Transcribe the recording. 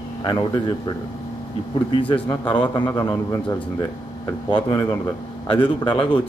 ఆయన ఒకటే చెప్పాడు, ఇప్పుడు తీసేసినా తర్వాత అన్నా దాన్ని అనుభవించాల్సిందే, అది పోతం అనేది ఉండదు. అదేదో ఇప్పుడు ఎలాగో.